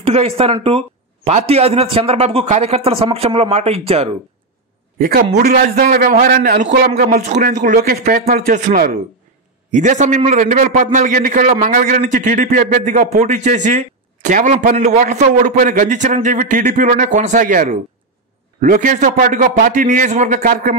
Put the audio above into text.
గిఫ్ట్గా ఇస్తానంటూ పార్టీ అధినేత చంద్రబాబుకు కార్యకర్తల సమక్షంలో మాట ఇచ్చారు. ఇక మూడు రాజధానుల వ్యవహారాన్ని అనుకూలంగా మలుచుకునేందుకు లోకేష్ ప్రయత్నాలు చేస్తున్నారు. ఇదే సమయంలో 2014 ఎన్నికల్లో మంగళగిరి నుంచి టీడీపీ అభ్యర్థిగా పోటీ చేసి కేవలం 12 ఓట్లతో ఓడిపోయిన గంజి చిరంజీవి టీడీపీలోనే కొనసాగారు. లోకేష్తో పాటుగా పార్టీ నియోజకవర్గ కార్యక్రమాల